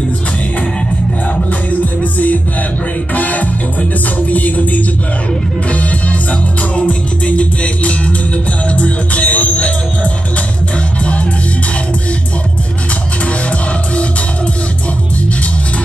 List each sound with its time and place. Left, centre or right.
2.1 s music: left